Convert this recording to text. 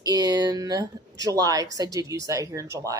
in July, because I did use that here in July.